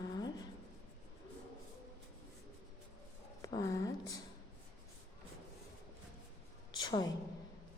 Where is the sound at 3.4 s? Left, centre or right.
Centre.